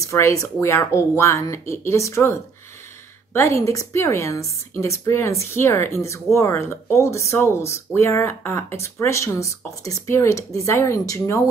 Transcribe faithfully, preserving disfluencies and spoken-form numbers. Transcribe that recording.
Phrase, we are all one, it is truth. But in the experience, in the experience here in this world, all the souls, we are uh, expressions of the spirit desiring to know.